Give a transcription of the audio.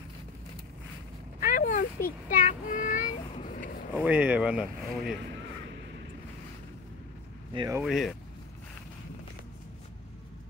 I won't pick that one. Over here, Vanna. Over here. Yeah, over here.